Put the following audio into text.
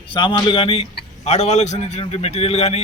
సామాన్లు కానీ, ఆడవాళ్ళకు సంబంధించినటువంటి మెటీరియల్ కానీ.